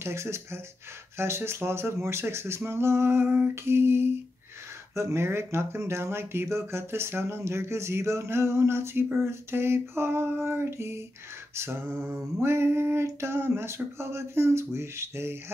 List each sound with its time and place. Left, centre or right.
0.0 s speech: right
11.5 s mantra: right
12.4 s speech: right